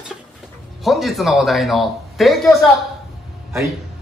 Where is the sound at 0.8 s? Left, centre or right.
Centre.